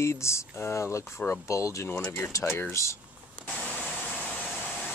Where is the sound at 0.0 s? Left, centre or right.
Left.